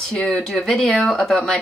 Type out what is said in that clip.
To do a video about my